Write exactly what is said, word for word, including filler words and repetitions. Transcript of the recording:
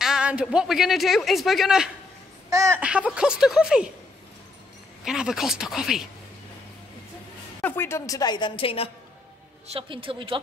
And what we're going to do is we're going to uh, have a Costa coffee. We're going to have a Costa coffee. What have we done today then, Tina? Shopping till we drop.